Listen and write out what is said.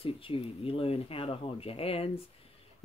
Suits you. You learn how to hold your hands.